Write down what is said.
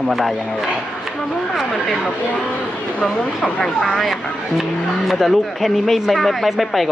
รรมดายังไงเหรอครับ มะม่วงเบามันเป็นมะม่วงของทางใต้อะค่ะ มันจะลูกแค่นี้ไม่ไปก